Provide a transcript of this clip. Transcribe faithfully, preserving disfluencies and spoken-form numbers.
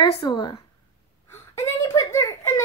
Ursula. And then you put their and then.